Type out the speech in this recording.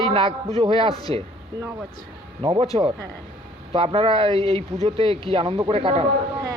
এই নাগ পুজো হয়ে আসছে? 9 বছর। 9 বছর? হ্যাঁ। তো আপনারা এই পুজোতে কি আনন্দ করে কাটান? হ্যাঁ।